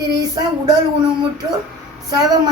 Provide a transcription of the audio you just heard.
Teresa உடல் ஊனமுற்றோர் சேவை.